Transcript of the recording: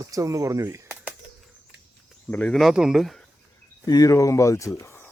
ഒന്ന് കുറഞ്ഞു പോയി ഉണ്ടല്ലോ. ഇതിനകത്തുണ്ട് ഈ രോഗം ബാധിച്ചത്.